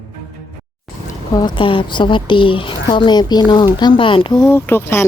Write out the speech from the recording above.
ขอกราบสวัสดีพ่อแม่พี่น้องทั้งบ้านทุกทุกท่าน